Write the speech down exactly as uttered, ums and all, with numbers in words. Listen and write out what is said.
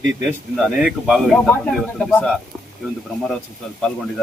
ಇಡೀ ದೇಶದಿಂದ ಅನೇಕ ಭಾಗಗಳಿಂದ ಬಂದು ಇವತ್ತೊಂದು ದಿವಸ ಈ ಒಂದು ಬ್ರಹ್ಮರಥೋತ್ಸವದಲ್ಲಿ ಪಾಲ್ಗೊಂಡಿದ್ದಾರೆ.